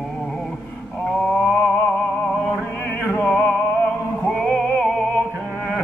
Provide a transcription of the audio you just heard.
아리랑 고개.